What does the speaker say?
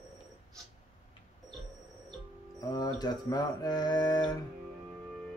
Death Mountain.